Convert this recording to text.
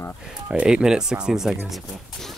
All right, 8 minutes, 16 seconds.